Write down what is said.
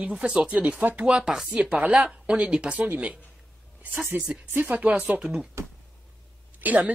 Il nous fait sortir des fatwas par-ci et par-là. On est dépassé, on dit, mais ça, ces fatwas-là sortent d'où? Il amène.